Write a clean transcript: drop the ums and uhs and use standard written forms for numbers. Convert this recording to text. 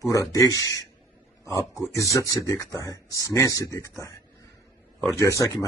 पूरा देश आपको इज्जत से देखता है, स्नेह से देखता है। और जैसा कि मैं